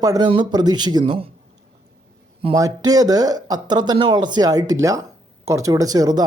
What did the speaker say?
പടരുമെന്ന് പ്രതീക്ഷിക്കുന്നു. മറ്റേത് അത്ര തന്നെ വളർച്ചയായിട്ടില്ല, കുറച്ചുകൂടെ ചെറുതാണ്.